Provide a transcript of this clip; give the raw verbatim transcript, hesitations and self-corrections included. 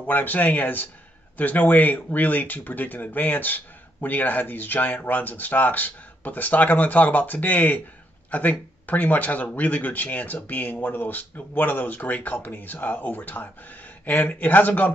What I'm saying is there's no way really to predict in advance when you're gonna have these giant runs in stocks. But the stock I'm gonna talk about today, I think pretty much has a really good chance of being one of those one of those great companies uh, over time. And it hasn't gone